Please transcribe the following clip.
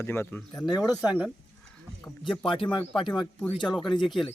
माध्यमातून? त्यांना एवढंच सांगन, जे पाठीमाग पूर्वीच्या लोकांनी जे केले.